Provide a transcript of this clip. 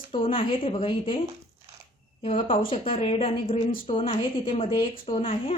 Stone आहेत. हे बघा इथे, हे बघा, पाहू शकता, रेड आणि ग्रीन स्टोन आहे. तिथे मध्ये एक स्टोन आहे.